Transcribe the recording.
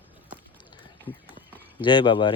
જય બાબા.